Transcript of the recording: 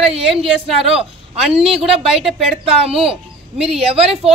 ఏం చేసినారో అన్నీ కూడా బయట పెడతాము. మీరు ఎవరి